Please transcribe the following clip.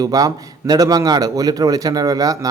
രൂപ. നെടുമങ്ങാട് 1 ലിറ്റർ വെളിച്ചെണ്ണയുടെ വില.